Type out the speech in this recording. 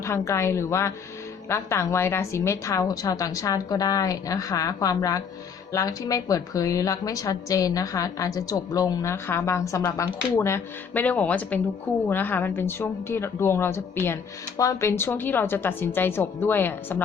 ทางไกลหรือว่า รักต่างวัยราศีเมษชาวต่างชาติก็ได้นะคะ ความรักรักที่ไม่เปิดเผยหรือรักไม่ชัดเจนนะคะ อาจจะจบลงนะคะสำหรับบางคู่นะ ไม่ได้บอกว่าจะเป็นทุกคู่นะคะ มันเป็นช่วงที่ดวงเราจะเปลี่ยน เพราะมันเป็นช่วงที่เราจะตัดสินใจจบด้วยสำหรับ